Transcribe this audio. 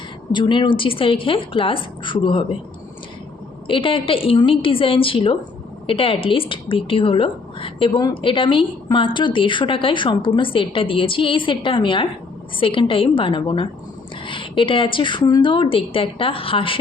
জুনের 29 তারিখে ক্লাস শুরু হবে। এটা একটা ইউনিক ডিজাইন ছিল, এটা অ্যাটলিস্ট বিক্রি হলো এবং এটা আমি মাত্র 150 টাকায় সম্পূর্ণ সেটটা দিয়েছি। এই সেটটা আমি আর সেকেন্ড টাইম বানাবো না। এটা আছে সুন্দর দেখতে একটা হাঁসের।